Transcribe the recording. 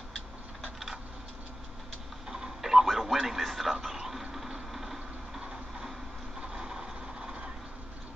We're winning this struggle.